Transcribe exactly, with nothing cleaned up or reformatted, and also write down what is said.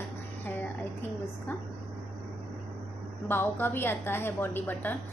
है I think उसका बाओ का भी आता है बॉडी बटर।